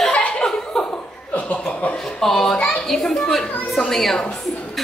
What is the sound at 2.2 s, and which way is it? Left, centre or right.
A woman's voice, centre.